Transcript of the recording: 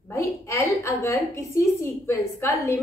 भाई L अगर किसी सीक्वेंस का लिमिट।